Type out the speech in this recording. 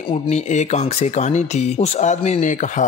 ऊँटनी एक आंख से कानी थी। उस आदमी ने कहा।